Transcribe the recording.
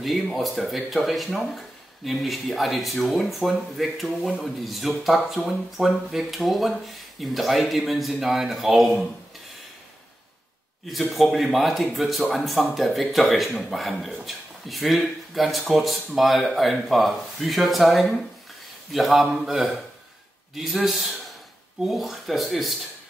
Problem aus der Vektorrechnung, nämlich die Addition von Vektoren und die Subtraktion von Vektoren im dreidimensionalen Raum. Diese Problematik wird zu Anfang der Vektorrechnung behandelt. Ich will ganz kurz mal ein paar Bücher zeigen. Wir haben dieses Buch, das ist